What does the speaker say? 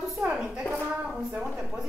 Adus eu aminte că noi am un depozit.